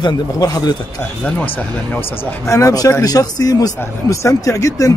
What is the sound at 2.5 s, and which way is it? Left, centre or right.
Speech, left.